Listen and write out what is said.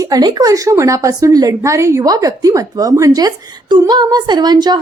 अनेक वर्ष मनापासून लढणारे युवा व्यक्तिमत्व म्हणजेच तुम्हा आम्हा सर्वांच्या.